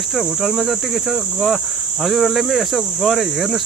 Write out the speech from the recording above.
यस्तो होटलमा जतिकै छ, हजुरहरूले पनि यसो गएर हेर्नु।